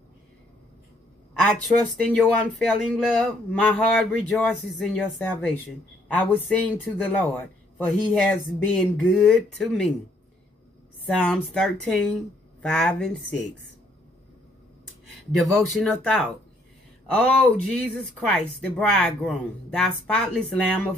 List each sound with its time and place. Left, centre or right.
1.4 s speech: centre
6.9 s speech: centre
11.1 s speech: centre
15.4 s speech: centre